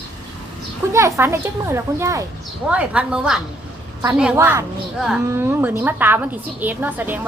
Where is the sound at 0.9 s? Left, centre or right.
Centre.